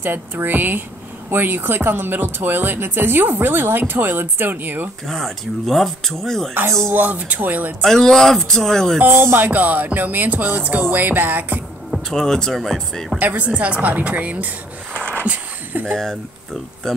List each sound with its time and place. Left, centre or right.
0.0 s music: right
1.3 s speech: right
5.0 s speech: centre
6.9 s music: right
7.8 s speech: centre
9.0 s speech: right
9.5 s music: right
12.1 s speech: centre
13.2 s music: right
13.5 s a woman's voice: right
15.9 s speech: centre